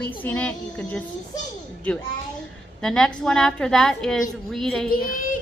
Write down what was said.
Seen it, you can just do it. The next one after that is read a